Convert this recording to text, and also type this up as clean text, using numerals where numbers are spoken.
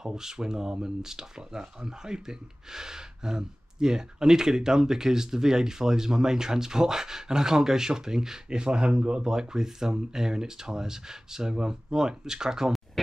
Whole swing arm and stuff like that, I'm hoping. Yeah, I need to get it done because the V85 is my main transport and I can't go shopping if I haven't got a bike with air in its tyres. So, right, let's crack on.